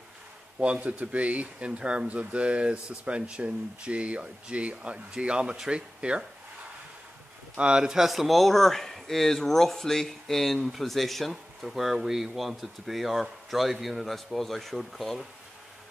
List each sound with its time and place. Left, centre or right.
0.6 s speech: right
7.5 s a man's voice: centre